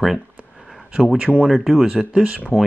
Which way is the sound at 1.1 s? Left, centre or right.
Right.